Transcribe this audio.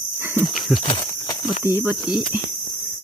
บ่ติ บ่ติ